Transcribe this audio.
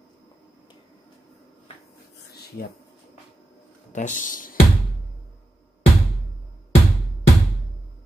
Siap tes.